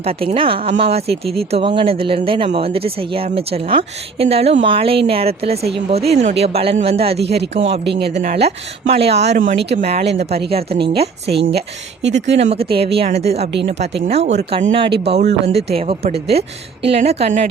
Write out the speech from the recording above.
பார்த்திங்கன்னா அமாவாசை திதி துவங்கினதுலேருந்தே நம்ம வந்துட்டு செய்ய ஆரம்பிச்சிடலாம். இருந்தாலும் மாலை நேரத்தில் செய்யும்போது இதனுடைய பலன் வந்து அதிகரிக்கும் அப்படிங்கிறதுனால மாலை 6 மணிக்கு மேலே இந்த பரிகாரத்தை நீங்கள் செய்யுங்க. இதுக்கு நமக்கு தேவையானது அப்படின்னு பார்த்திங்கன்னா ஒரு கண்ணாடி பவுல் வந்து தேவைப்படுது. இல்லைன்னா கண்ணாடி